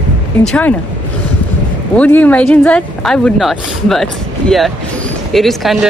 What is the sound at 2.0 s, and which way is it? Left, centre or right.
Speech, centre.